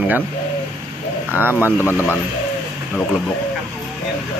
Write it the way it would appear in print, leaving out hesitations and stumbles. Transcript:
Kan? Aman teman-teman. Lubuk-lubuk.